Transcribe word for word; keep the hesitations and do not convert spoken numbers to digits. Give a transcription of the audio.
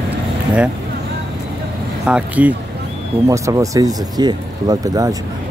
Né? Aqui, vou mostrar pra vocês aqui, do lado do pedágio.